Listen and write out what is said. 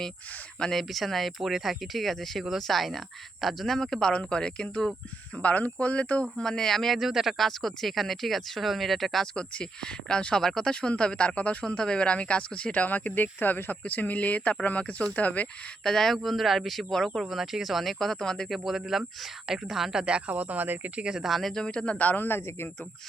মানে বিছানায় পড়ে থাকি, ঠিক আছে, সেগুলো চায় না, তার জন্য আমাকে বারণ করে। কিন্তু বারণ করলে তো মানে আমি যেহেতু একটা কাজ করছি এখানে, ঠিক আছে, সোশ্যাল মিডিয়ায় একটা কাজ করছি, কারণ সবার কথা শুনতে হবে, তার কথাও শুনতে হবে। এবার আমি কাজ করছি সেটাও আমাকে দেখতে হবে, সব কিছু মিলিয়ে তারপর আমাকে চলতে হবে। তা যাই হোক বন্ধুরা, আর বেশি বড় করবো না, ঠিক আছে, অনেক কথা তোমাদেরকে বলে দিলাম। আর একটু ধানটা দেখাবো তোমাদেরকে, ঠিক আছে। ধানের জমিটা না দারুণ লাগছে কিন্তু।